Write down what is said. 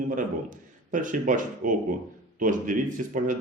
Рабом. Перший бачить око, тож дивіться, споглядайте.